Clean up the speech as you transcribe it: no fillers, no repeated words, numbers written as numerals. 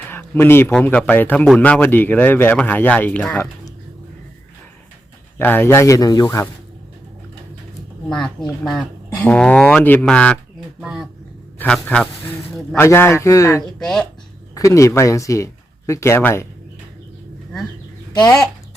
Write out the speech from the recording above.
มื้อนี้ผมก็ไปทำบุญมาพอดีก็เลยแวะมาหายายอีกแล้วครับยายเฮ็ดหยังอยู่ครับ หมากหนีบหมาก อ๋อหนีบหมาก หนีบหมาก ครับครับ หนีบหมาก เอายายคือ ปากอีเป๊ะ คือหนีบไว้จังซี่ คือแกะไว้ ฮะแกะ